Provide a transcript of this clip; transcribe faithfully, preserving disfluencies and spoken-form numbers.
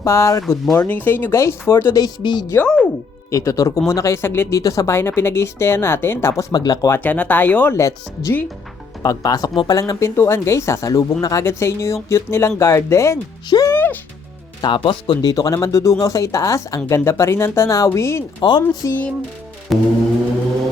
Par, good morning sa inyo guys for today's video! Itutur ko muna kayo saglit dito sa bahay na pinag-i-stayan natin, tapos maglakwatsa na tayo. Let's G! Pagpasok mo pa lang ng pintuan guys, sasalubong na kagad sa inyo yung cute nilang garden. Sheesh! Tapos kung dito ka naman dudungaw sa itaas, ang ganda pa rin ng tanawin. Omsim!